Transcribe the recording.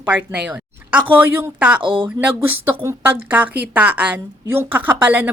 Part na yon. Ako yung tao na gusto kong pagkakitaan yung kakapalan ng